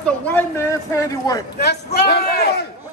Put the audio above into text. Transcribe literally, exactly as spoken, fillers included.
The white man's handiwork. That's right. That's right.